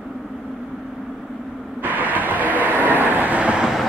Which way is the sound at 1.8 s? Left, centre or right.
Right.